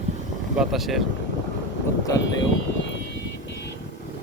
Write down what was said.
বাতাসের উত্তাল ঢেউ।